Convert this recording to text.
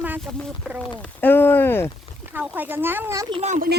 มากับมือโปร เออ ข้าวข่อยก็งามงามพี่น้องเบิ่งแหน่